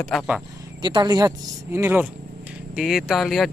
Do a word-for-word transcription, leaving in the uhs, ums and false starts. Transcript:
Apa? Kita lihat ini, lur. Kita lihat.